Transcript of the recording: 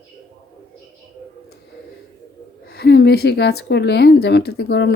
হ্যাঁ, বেশি কাজ করলে জামাটাতে গরম।